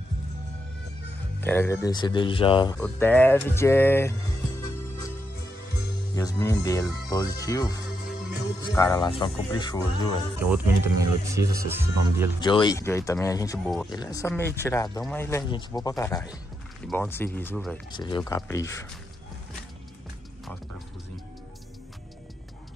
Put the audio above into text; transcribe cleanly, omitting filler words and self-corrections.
Quero agradecer desde já o David e os meninos dele, positivo. Os caras lá são caprichosos, viu, velho? Tem outro menino também, eletricista, esqueci o nome dele. Joey. Joey também é gente boa. Ele é só meio tiradão, mas ele é gente boa pra caralho. E bom de serviço, viu, velho? Você vê o capricho. Olha os parafusinhos.